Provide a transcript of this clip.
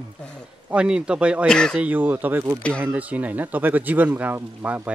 अनि तपाईँ अहिले चाहिँ यो तपाईँको behind the scene होइन, तपाईँको जीवनमा।